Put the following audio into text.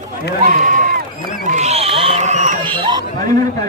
2 13.